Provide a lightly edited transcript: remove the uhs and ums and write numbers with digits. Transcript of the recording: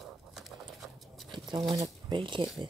You don't want to break it.